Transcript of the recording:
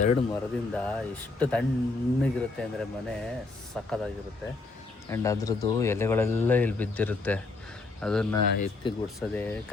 ಎರಡು ಮರದಿಂದ ಎಷ್ಟು ತಣ್ಣಗಿರುತ್ತೆ ಅಂದರೆ ಮನೆ ಸಖತ್ತಾಗಿರುತ್ತೆ. ಆ್ಯಂಡ್ ಅದ್ರದ್ದು ಎಲೆಗಳೆಲ್ಲ ಇಲ್ಲಿ ಬಿದ್ದಿರುತ್ತೆ, ಅದನ್ನು ಎತ್ತಿ ಗುಡ್ಸೋದೇ.